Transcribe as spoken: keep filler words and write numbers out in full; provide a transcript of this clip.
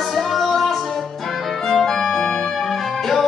La sed.